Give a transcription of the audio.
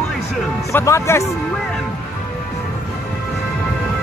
Cepat banget guys.